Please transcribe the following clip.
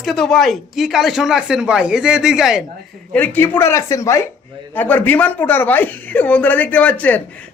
আজকে তো ভাই কি কালেকশন রাখছেন ভাই? এই যে এদিকে আইন, এটা কি পুটা রাখছেন ভাই? একবার বিমান পুটার ভাই। বন্ধুরা দেখতে পাচ্ছেন।